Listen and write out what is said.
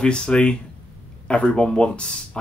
Obviously, everyone wants,